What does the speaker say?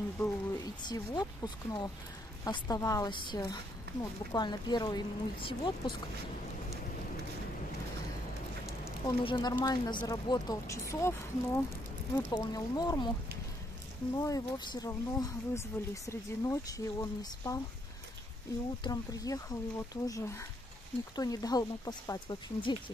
Был идти в отпуск, но оставалось, ну, буквально первый ему идти в отпуск. Он уже нормально заработал часов, но выполнил норму, но его все равно вызвали среди ночи, и он не спал. И утром приехал, его тоже никто не дал ему поспать. В общем, дети.